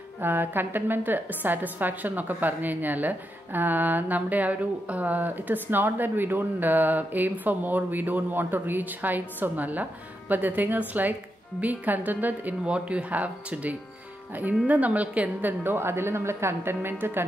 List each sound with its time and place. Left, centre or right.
0.2 s a woman's voice: right
15.6 s a woman's voice: right